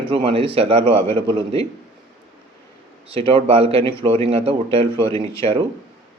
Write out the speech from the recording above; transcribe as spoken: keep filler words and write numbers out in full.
Room అనేది సెల్లార్లో available ఉంది. Sit-out, balcony, flooring అంతా would tile flooring ఇచ్చారు.